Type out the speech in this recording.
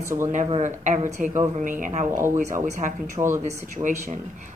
It will never, ever take over me, and I will always, always have control of this situation.